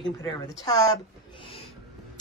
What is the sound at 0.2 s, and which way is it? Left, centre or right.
Speech, centre.